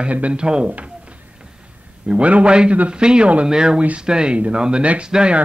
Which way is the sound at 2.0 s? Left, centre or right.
Right.